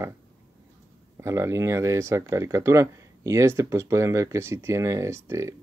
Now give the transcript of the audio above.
A la línea de esa caricatura. Y este, pues pueden ver que sí tiene.